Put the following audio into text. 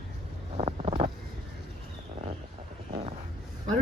Why